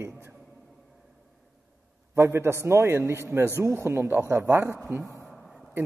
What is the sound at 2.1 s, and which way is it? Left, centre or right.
A man's voice, right.